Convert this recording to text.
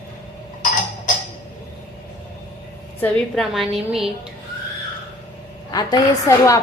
चवीप्रमाणे मीठ. आता हे सर्व.